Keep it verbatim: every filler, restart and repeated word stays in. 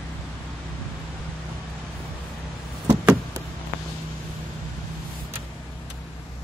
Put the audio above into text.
(no speech)